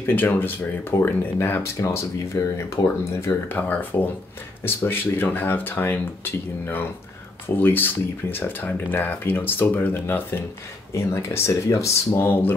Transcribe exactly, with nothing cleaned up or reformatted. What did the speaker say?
In general, just very important, and naps can also be very important and very powerful, especially if you don't have time to, you know, fully sleep and you just have time to nap. You know, it's still better than nothing. And like I said, if you have small little